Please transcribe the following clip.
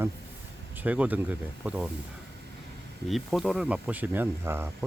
최고 등급의 포도입니다. 이 포도를 맛보시면.